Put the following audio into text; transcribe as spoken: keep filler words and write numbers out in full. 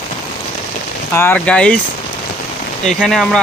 আর guys, এখানে আমরা।